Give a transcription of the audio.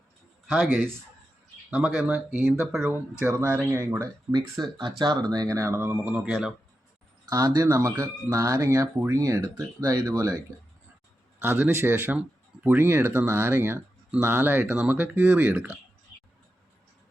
Hi guys, നമുക്കിന്ന് ഈന്തപ്പഴവും ചെറുനാരങ്ങയും കൂടെ mix അച്ചാറിടുന്നത് എങ്ങനെയാണെന്ന് നമുക്ക് നോക്കിയാലോ. ആദ്യം നമുക്ക് നാരങ്ങ പുഴുങ്ങിയെടുത്ത് ഇതാ ഇതുപോലെ വയ്ക്കാം. അതിനുശേഷം പുഴുങ്ങിയെടുത്ത നാരങ്ങ നാലായിട്ട് നമുക്ക് കീറിയെടുക്കാം.